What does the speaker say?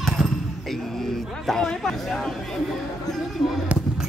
Eita.